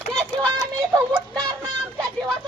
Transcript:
त्याशिवाय आम्ही इथं उठणार ना. आमच्या जीवाचं.